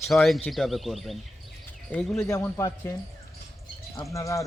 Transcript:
6 ইঞ্চি টবে করবেন। এইগুলো যেমন পাচ্ছেন আপনারা।